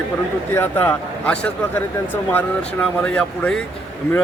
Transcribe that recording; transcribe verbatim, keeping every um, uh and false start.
परंतु ती आता अशाच प्रकारे त्यांचं मार्गदर्शन आम्हाला यापुढेही मिळत.